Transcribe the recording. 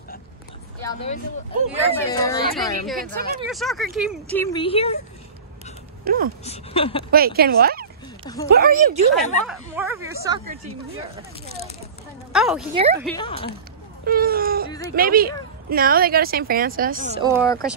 Yeah, there's a You didn't Can some of your soccer team be here? No. Wait, can what? What are you doing? I want more of your soccer team here. Oh, here? Yeah. Maybe. No, they go to St. Francis or Christian.